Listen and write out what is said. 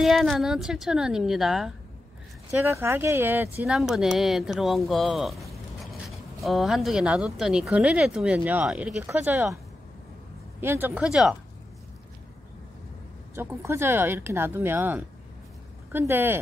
리아나는 7,000원입니다. 제가 가게에 지난번에 들어온 거 한두 개 놔뒀더니 그늘에 두면요 이렇게 커져요. 얘는 좀 크죠? 조금 커져요, 이렇게 놔두면. 근데